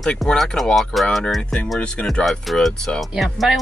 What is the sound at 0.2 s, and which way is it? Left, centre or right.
Speech, centre.